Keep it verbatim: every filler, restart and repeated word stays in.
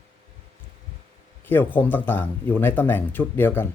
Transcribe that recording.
เขี้ยวคมต่างๆ อยู่ในตำแหน่งชุดเดียวกัน